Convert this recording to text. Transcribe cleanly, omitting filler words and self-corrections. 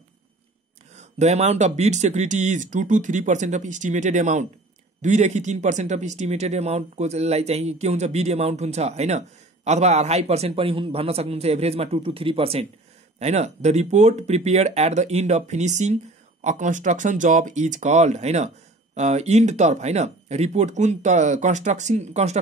The amount of bid security is 2 to 3% of estimated amount. 2देखि 3% of estimated एमाउन्टको लाई चाहिँ के हुन्छ? Bid amount हुन्छ, होइन? अथवा 2.5% पनि भन्न सक्नुहुन्छ, एभरेजमा 2 to 3%, होइन? The report prepared at the end of finishing a construction job is called, होइन? इन्डतर्फ, होइन, रिपोर्ट कुन त कन्स्ट्रक्सन।